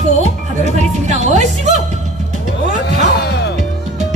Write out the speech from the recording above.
곡 가도록 하겠습니다. 얼씨구! 다!